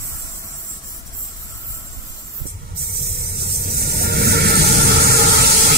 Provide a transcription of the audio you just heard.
(no speech)